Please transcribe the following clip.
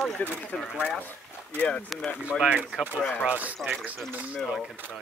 It's in the grass? Yeah, it's in that muddy By a couple of cross sticks, in the middle. that's all I can tell.